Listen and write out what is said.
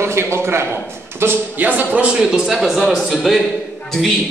Трохи окремо. Тож я запрошую до себе зараз сюди дві.